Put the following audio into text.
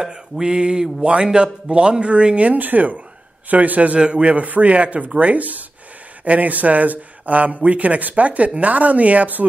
We wind up blundering into. So he says that we have a free act of grace, and he says we can expect it not on the absolute.